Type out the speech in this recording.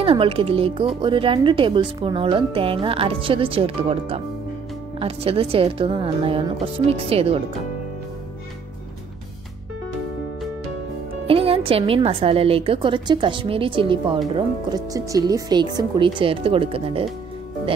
നമ്മൾക്കിതിലേക്ക് ഒരു 2 ടേബിൾ സ്പൂണോളം തേങ്ങ അരച്ചത് ചേർത്ത് കൊടുക്കാം. അരച്ചത് ചേർത്തത് നന്നായി ഒന്ന് കുറച്ച് മിക്സ് ചെയ്ത് കൊടുക്കാം. ഇനി ഞാൻ ചെമ്മീൻ മസാലയിലേക്ക് കുറച്ച് കശ്മീരി ചില്ലി പൗഡറും കുറച്ച് ചില്ലി ഫ്ലേക്സും കൂടി ചേർത്ത് കൊടുക്കുന്നുണ്ട്.